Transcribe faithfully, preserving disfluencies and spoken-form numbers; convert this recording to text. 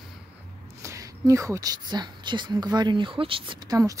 Не хочется, честно говорю, не хочется, потому что